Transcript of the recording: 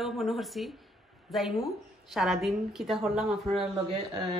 মনে করছি যাইমু, সারাদিন কিতা করলাম আপনারার লগে।